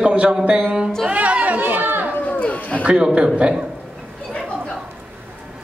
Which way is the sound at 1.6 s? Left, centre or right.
Right.